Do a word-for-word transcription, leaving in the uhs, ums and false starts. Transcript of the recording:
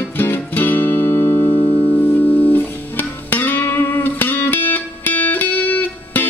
(no speech)